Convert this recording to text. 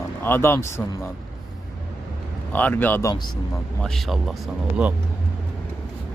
Adamsın lan. Harbi adamsın lan. Maşallah sana oğlum.